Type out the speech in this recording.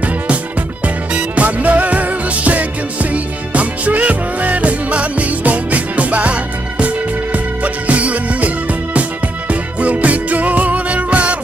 My nerves are shaking, see, I'm trembling and my knees won't be nobody but you and me. We'll be doing it right.